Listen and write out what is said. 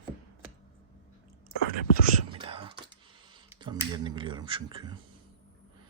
Öyle bir dursun bir daha. Tam yerini biliyorum çünkü.